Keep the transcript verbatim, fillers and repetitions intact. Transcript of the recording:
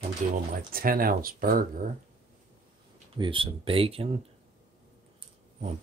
I'm doing my ten ounce burger. We have some bacon on